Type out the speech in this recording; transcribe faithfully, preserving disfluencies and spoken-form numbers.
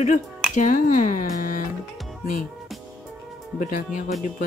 Aduh, jangan. Nih, bedaknya kok dibuat.